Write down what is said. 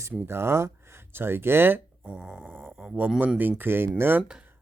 있습니다. 자, 이게 원문 링크에 있는.